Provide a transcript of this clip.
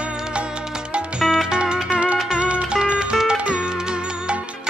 (no speech)